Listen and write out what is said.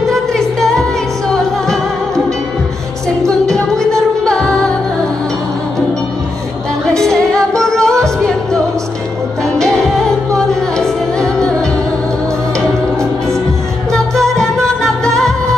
Triste y sola, se encuentra muy derrumbada, tal vez sea por los vientos o tal vez por las heladas. Nazareno, Nazareno.